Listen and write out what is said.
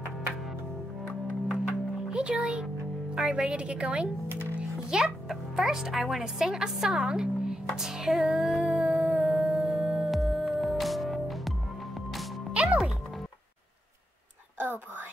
Hey, Julie. Are you ready to get going? Yep. First, I want to sing a song to Emily. Oh boy.